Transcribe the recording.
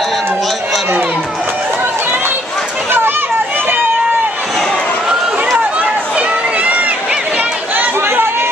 And white lettering.